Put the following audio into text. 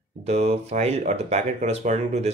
The file or the packet corresponding to this